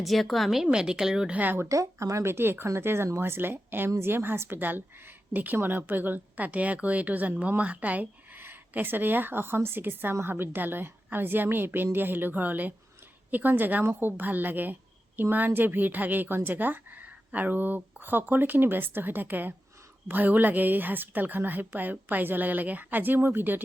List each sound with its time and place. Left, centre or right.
0.0 s speech: centre
1.4 s a woman's voice: right
1.6 s a woman's voice: right